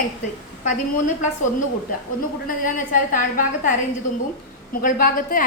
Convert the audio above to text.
Length 13 + 1 കൂട്ടുക. 1 കൂട്ടണത് എന്തിനാന്ന് വെച്ചാൽ താഴ്ഭാഗത്ത് 1/2 ഇഞ്ച് തുമ്പും മുകൾ ഭാഗത്ത്.